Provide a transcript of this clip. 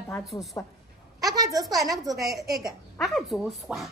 Adzoswa. Akadzoswa, haana kudzoka ega. Akadzoswa.